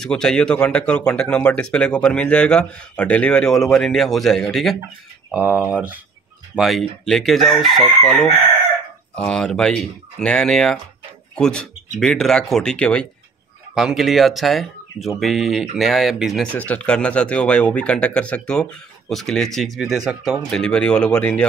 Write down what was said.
किसी को चाहिए तो कांटेक्ट करो, contact number display के ऊपर मिल जाएगा और delivery all over India हो जाएगा, ठीक है। और भाई लेके जाओ, शौक पालो और भाई नया नया कुछ बीट रखो, ठीक है भाई। फार्म के लिए अच्छा है। जो भी नया बिजनेस स्टार्ट करना चाहते हो भाई वो भी कांटेक्ट कर सकते हो, उसके लिए चीक्स भी दे सकता हूँ, delivery all over India.